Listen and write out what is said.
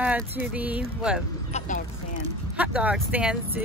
To the, what? Hot dog stand. Hot dog stand.